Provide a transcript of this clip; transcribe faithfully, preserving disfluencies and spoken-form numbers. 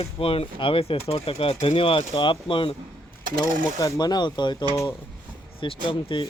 પણ આવે છે સો ટકા. ધન્યવાદ. તો આપ પણ નવું મકાન બનાવતો હોય તો સિસ્ટમથી.